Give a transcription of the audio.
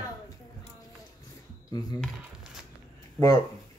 Well,